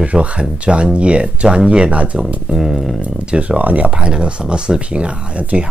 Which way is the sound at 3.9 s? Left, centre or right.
Right.